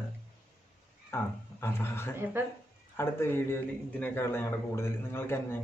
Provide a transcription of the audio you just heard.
അപ്പം അടുത്ത വീഡിയോയിൽ ഇതിനേക്കാളും ഞങ്ങളുടെ കൂടുതൽ നിങ്ങൾക്ക് തന്നെ.